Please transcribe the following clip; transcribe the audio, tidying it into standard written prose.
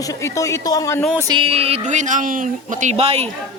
Ito ang ano, si Edwin ang matibay.